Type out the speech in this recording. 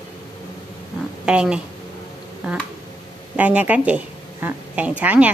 Đó, đèn này. Đó. Đây nha các anh chị. Đó, đèn sáng nha.